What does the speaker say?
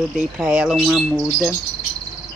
Eu dei para ela uma muda.